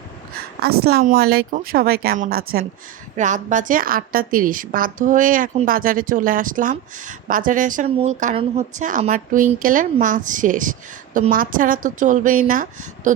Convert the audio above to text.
আসসালামু আলাইকুম, সবাই কেমন আছেন? রাত বাজে 8:30। বাধ্য হয়ে এখন বাজারে চলে আসলাম। বাজারে আসার মূল কারণ হচ্ছে আমার টুইঙ্কেলের মাছ শেষ। তো মাছ ছাড়া তো চলবেই না। তো।